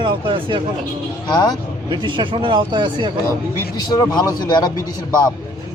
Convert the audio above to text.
আওতায় আছি এখন। হ্যাঁ, ব্রিটিশ শাসনের আওতায় আছি এখন। ব্রিটিশরাও ভালো ছিল, এরা ব্রিটিশের বাপ।